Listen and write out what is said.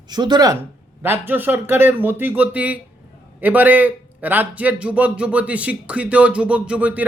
সুতরাং রাজ্য সরকারের মতিগতি এবারে রাজ্যের যুবক যুবতী, শিক্ষিত যুবক যুবতীরা।